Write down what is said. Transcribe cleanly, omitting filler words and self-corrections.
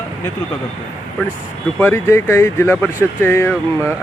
नेतृत्व करतो आहे. पण दुपारी जे काही जिल्हा परिषदचे